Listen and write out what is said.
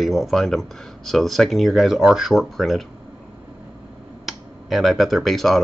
You won't find them. So the second year guys are short printed. And I bet their base auto.